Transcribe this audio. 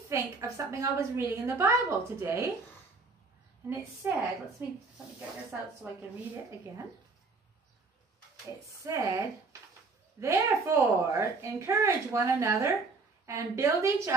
Think of something I was reading in the Bible today. And it said, let me get this out so I can read it again. It said, "Therefore, encourage one another and build each